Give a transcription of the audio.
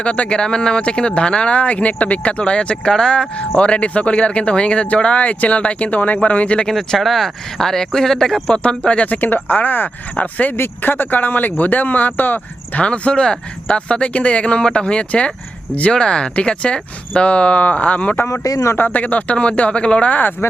কত গ্রামের নাম হচ্ছে কিন্তু ধানাড়া। এখানে একটা বিখ্যাত লড়াই আছে কাড়া, অলরেডি সকল গিলার কিন্তু হয়ে গেছে জোড়া। এই চ্যানেলটাই কিন্তু অনেকবার হয়েছিল কিন্তু ছাড়া। আর 21,000 টাকা প্রথম প্রাইজ আছে কিন্তু আড়া। আর সেই বিখ্যাত কাড়া মালিক ভূদেব মাহাতো ধানসুড়া, তার সাথে কিন্তু 1 নম্বরটা হয়েছে জোড়া, ঠিক আছে। তো মোটামুটি 9টা থেকে 10টার মধ্যে হবে লড়া, আসবেন।